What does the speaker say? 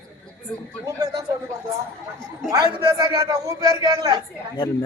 உன் பேர் தான் சொல்லு கொஞ்சம். வாய்ப்பு பேர் தான் கேட்டேன், உன் பேர் கேட்கல.